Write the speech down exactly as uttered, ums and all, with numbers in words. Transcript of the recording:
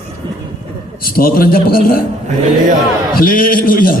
స్తోత్రం చెప్పగలరా? హల్లెలూయా.